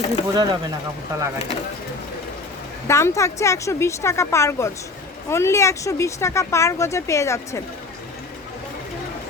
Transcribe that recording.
বোঝা যাবে না কাপড়টা লাগাই। দাম থাকছে 120 টাকা পার গজ, অনলি 120 টাকা পার গজে পেয়ে যাচ্ছেন।